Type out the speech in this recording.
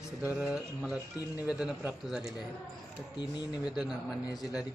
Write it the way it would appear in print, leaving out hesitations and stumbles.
सदर मला तीन निवेदनं प्राप्त झालेली आहेत. तर तिन्ही निवेदनं माननीय जिल्हाधिकारी.